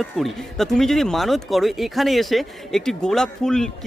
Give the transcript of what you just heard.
করি। তা তুমি যদি মানত করো, এখানে এসে একটি গোলাপ ফুল।